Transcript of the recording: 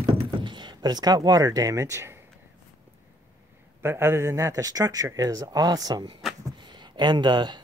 But it's got water damage. But other than that, the structure is awesome. And the